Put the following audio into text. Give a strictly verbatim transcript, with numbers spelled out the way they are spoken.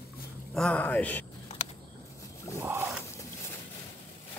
Nice. Wow.